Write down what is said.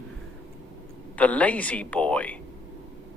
The Lazy Boy.